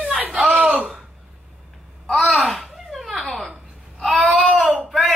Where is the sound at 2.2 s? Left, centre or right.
Centre.